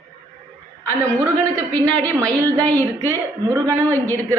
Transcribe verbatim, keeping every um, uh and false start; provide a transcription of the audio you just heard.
அந்த முருகனுக்கு பின்னாடி மயில் தான் இருக்குது. முருகனும் இங்கே இருக்கிற.